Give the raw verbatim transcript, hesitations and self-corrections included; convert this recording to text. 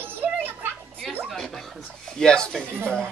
You're gonna have to go out the back. Yes, Pinkie Pie.